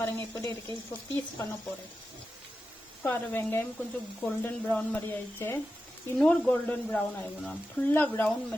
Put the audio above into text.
பாருங்க எப்படி இருக்கு. இப்போ பீஸ் பண்ண போகிறேன். பாரு, வெங்காயம் கொஞ்சம் கோல்டன் ப்ரௌன் மாதிரி ஆயிடுச்சு. இன்னொரு கோல்டன் ப்ரௌன் ஆகணும், ஃபுல்லாக ப்ரௌன் மாதிரி.